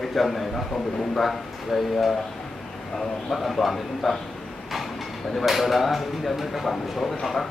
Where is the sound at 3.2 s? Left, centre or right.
Centre.